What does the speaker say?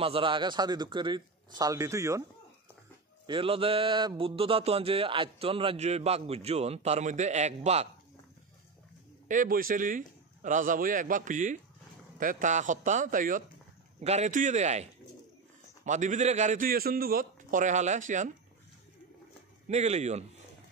Majara age sadi dokke guri sal di toyon. Iye olode Buddho dhatuan je atton rajyo bak gojjon, tar moddhe ek bak. Ei Boisali raja boi ek bak peye, te ta hottan te iyot gari toye de ai. Madi bidire gari toye sundugot, pore hale siyan nigeleyon.